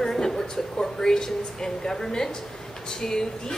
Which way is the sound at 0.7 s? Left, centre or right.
Left.